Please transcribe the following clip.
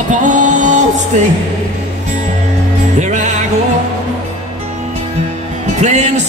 Up on stage, there I go, I'm playing the